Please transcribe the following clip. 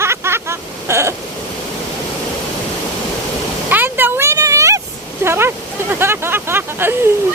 And the winner is... Charot!